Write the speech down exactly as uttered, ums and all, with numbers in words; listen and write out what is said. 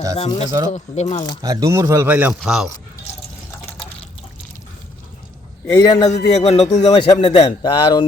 চিন্তা করো। বেমালা। আর ডুমুর ফল পাইলাম ফাও। এই রান্না যদি একবার নতুন জামাই সামনে দেন তার।